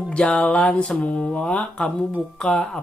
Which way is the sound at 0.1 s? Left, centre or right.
Centre.